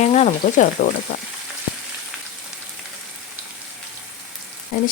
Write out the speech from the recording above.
തേങ്ങ നമുക്ക് ചേർത്ത് കൊടുക്കാം. അതിന്.